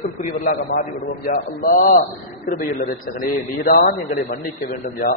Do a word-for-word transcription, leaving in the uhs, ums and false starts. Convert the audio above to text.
க்குரியவர்களாக மாறிவிடுவோம். யா அல்லாஹ், கிருபையுள்ள இரட்சகனே, நீதான் எங்களை மன்னிக்க வேண்டும் யா.